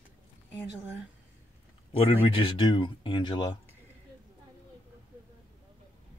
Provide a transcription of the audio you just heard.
Angela. What did we just do, Angela?